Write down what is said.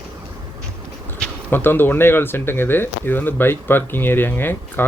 மொத்தம் வந்து 1.25 சென்ட்டுங்க இது. இது வந்து பைக் பார்க்கிங் ஏரியாங்க. கார்.